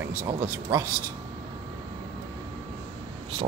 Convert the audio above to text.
All this rust. Just a